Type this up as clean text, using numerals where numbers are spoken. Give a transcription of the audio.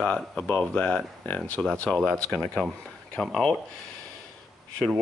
Above that, and so that's how that's going to come out. Should